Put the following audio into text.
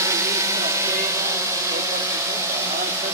Registra appena.